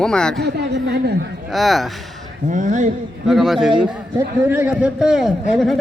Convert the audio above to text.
หัวหมาก เข้าบ้านกำนันน่ะ ให้ แล้วก็มาถึง เซ็ตคืนให้กับเซนเตอร์ออกไปทาง